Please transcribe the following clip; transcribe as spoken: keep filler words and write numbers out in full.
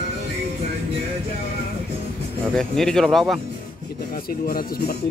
Oke, ini dijual berapa, Bang? Kita kasih dua ratus empat puluh.